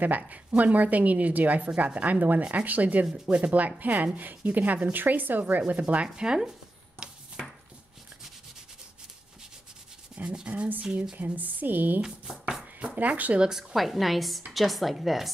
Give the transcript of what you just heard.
That back. One more thing you need to do. I forgot that I'm the one that actually did with a black pen. You can have them trace over it with a black pen. And as you can see, it actually looks quite nice just like this.